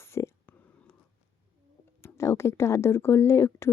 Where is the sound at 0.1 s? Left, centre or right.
Left.